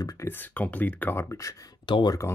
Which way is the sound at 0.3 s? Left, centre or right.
Left.